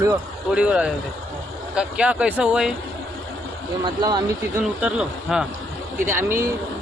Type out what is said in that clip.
होडीवर आले होते का? क्या, कैसा हुआ ये? हे मतलब आम्ही तिथून उतरलो. तिथे आम्ही.